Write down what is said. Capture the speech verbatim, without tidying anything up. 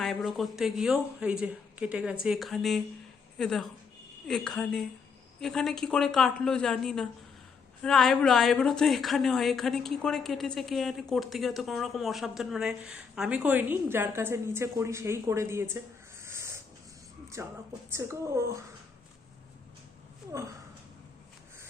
Eyebrow করতে গিয়েও এই যে কেটে গেছে এখানে, এ দেখো এখানে, এখানে কি করে কাটলো জানি না। আইব্রো আইব্রো তো এখানে হয়, এখানে কি করে কেটেছে কে জানে। করতে গিয়ে তো কোনো রকম অসাবধান, মানে আমি করিনি, যার কাছে নিচে করি সেই করে দিয়েছে। জ্বালা করছে গো।